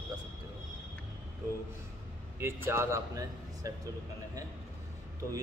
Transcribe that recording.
कर सकते हो। तो ये चार आपने सेट जरूर करने हैं। तो ये।